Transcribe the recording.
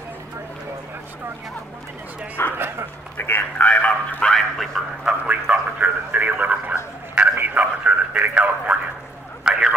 Again, I am Officer Brian Sleeper, a police officer of the City of Livermore and a peace officer of the state of California. I hereby